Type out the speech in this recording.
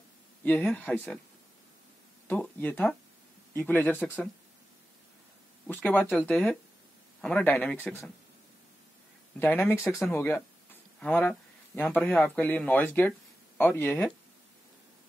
ये है high self. तो ये था इक्वलाइजर सेक्शन। उसके बाद चलते हैं हमारा dynamic section. Dynamic section हो गया हमारा, यहाँ पर है आपके लिए नॉइज गेट और ये है।